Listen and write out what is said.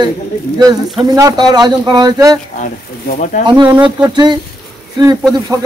যে সেমিনার তার আয়োজন করা হয়েছে। আমি অনুরোধ করছি শ্রী প্রদীপ সরকার।